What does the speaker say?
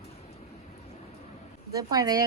ഇത് പഴയ